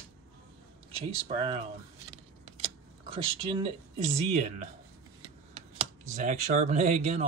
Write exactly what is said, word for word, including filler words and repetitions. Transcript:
Chase Brown. Christian Izien. Zach Charbonnet again.